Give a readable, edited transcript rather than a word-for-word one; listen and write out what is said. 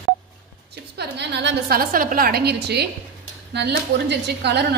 Chips பாருங்க, நல்லா அந்த சலசலப்பெல்லாம் அடங்கிருச்சு, நல்லா பொரிஞ்சிருச்சு, கலரும்.